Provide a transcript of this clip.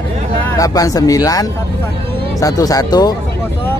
89 11.